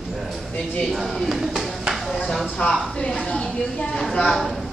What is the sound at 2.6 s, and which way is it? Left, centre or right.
A woman's voice, centre.